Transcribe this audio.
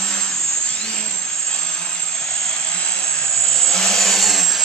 (no speech)